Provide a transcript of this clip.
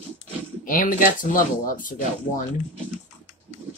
And we got some level ups. We got one.